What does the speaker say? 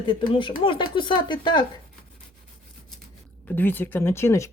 Тому що можна кусати так. Подивіться, яка начиночка.